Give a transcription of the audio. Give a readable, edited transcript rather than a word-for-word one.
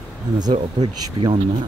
And there's a little bridge beyond that.